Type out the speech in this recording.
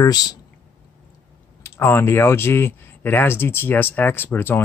On the LG, it has DTSX, but it's only